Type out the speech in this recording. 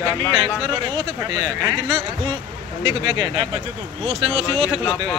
Tanker اوہ اوتھے پھٹیا اے، انج نا اگوں ڈگ پیا گیا ٹینکر۔ اس ٹائم اسیں اوتھے کھلوتے ہوئے۔